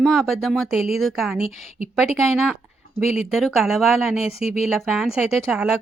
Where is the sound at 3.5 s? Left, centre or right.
Centre.